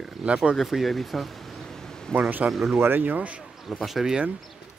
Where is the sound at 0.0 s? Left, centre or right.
Centre.